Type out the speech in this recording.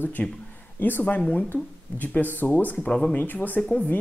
Do tipo. Isso vai muito de pessoas que provavelmente você convive.